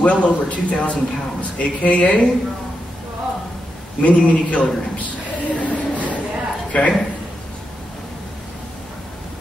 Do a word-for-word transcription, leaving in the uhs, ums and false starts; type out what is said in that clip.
Well over two thousand pounds, A K A many, many kilograms. Okay?